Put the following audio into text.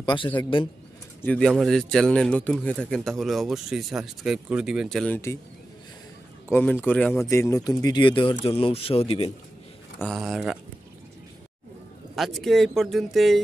পাশে থাকবেন। যদি আমাদের চ্যানেলে নতুন হয়ে থাকেন তাহলে অবশ্যই সাবস্ক্রাইব করে দিবেন চ্যানেলটি, কমেন্ট করে আমাদের নতুন ভিডিও দেওয়ার জন্য উৎসাহ দিবেন। আর আজকে এই পর্যন্তই।